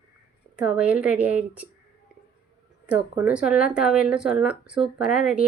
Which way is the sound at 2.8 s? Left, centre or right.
Centre.